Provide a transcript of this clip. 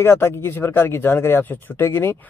ताकि किसी प्रकार की जानकारी आपसे छूटेगी नहीं।